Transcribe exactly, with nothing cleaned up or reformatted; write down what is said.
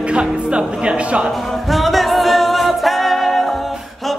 Cut, get stuff to get shot. Now this is a tale of